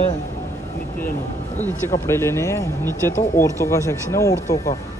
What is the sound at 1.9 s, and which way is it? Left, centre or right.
Speech, centre.